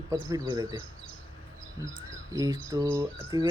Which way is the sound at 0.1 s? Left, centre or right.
Centre.